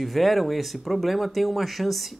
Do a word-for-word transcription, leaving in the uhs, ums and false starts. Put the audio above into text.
Tiveram esse problema têm uma chance.